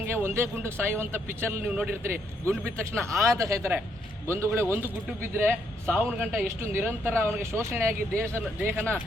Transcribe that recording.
ಒಂದೇ ಗುಂಡಿಗೆ ಸಾಯುವಂಥ ಪಿಕ್ಚರ್ ನೀವು ನೋಡಿರ್ತೀರಿ. ಗುಂಡು ಬಿದ್ದ ತಕ್ಷಣ ಆ ಅಂತ ಸಾಯ್ತಾರೆ. ಬಂಧುಗಳೇ, ಒಂದು ಗುಡ್ಡು ಬಿದ್ದರೆ ಸಾವಿರ ಗಂಟೆ ಎಷ್ಟು ನಿರಂತರ ಅವನಿಗೆ ಶೋಷಣೆಯಾಗಿ ದೇಹನ.